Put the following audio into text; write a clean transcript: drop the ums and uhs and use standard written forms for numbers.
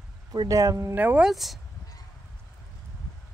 We're down to Noah's.